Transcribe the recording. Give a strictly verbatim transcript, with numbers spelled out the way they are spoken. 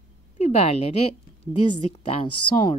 Biberleri dizdikten sonra